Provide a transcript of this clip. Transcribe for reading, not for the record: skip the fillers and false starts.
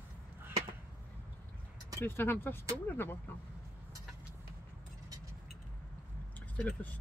Vi ska hämta stolen där borta. Istället för.